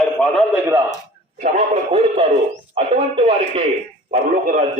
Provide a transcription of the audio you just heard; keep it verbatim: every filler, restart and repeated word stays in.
పాదాల దగ్గర క్షమాపణ కోరుతారు. అటువంటి వారికి పరలోక రాజ్యం.